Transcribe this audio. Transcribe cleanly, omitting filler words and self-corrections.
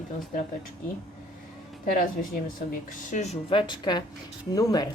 Idą zdrapeczki. Teraz weźmiemy sobie krzyżóweczkę numer